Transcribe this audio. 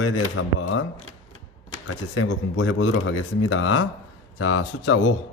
대해서 한번 같이 선생님과 공부해 보도록 하겠습니다. 자, 숫자 5.